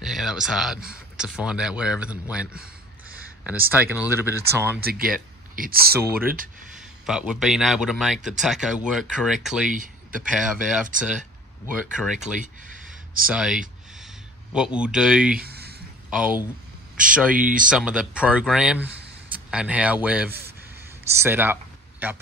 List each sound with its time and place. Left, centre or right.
0.0 s speech: centre
4.7 s speech: right
5.9 s speech: centre
13.3 s speech: centre
15.4 s a sound: right
16.1 s speech: centre
17.4 s speech: right
17.6 s speech: centre
20.7 s a sound: centre
22.0 s speech: centre